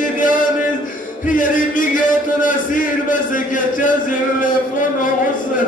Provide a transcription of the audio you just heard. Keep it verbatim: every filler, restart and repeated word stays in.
دیانیز یری میگیوتو نصیر بس که چزل فنوس.